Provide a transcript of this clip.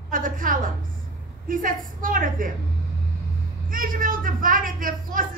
of the columns. He said, slaughter them. Israel divided their forces.